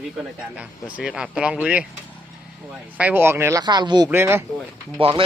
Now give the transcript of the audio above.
วิตก่อนอาจารย์นะ อ่ะเปิดสวิตช์อ่ะลองดูดิ โอ้ย ไฟพอออกเนี่ยราคาวูบเลยนะ โอ้ย บอกเลย